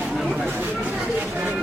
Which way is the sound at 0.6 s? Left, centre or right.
Right.